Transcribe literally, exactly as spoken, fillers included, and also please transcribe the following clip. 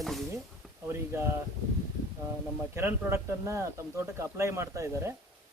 ಇದ್ದೀವಿ. ಅವರೀಗ ಆ, ನಮ್ಮ ಕೆರನ್ ಪ್ರಾಡಕ್ಟನ್ನು ತಮ್ಮ ತೋಟಕ್ಕೆ ಅಪ್ಲೈ ಮಾಡ್ತಾ ಇದ್ದಾರೆ.